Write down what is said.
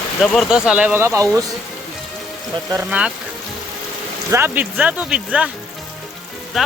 जबरदस्त आलाय बघा पाऊस, खतरनाक. जा भिजा, तू भिजा. जा.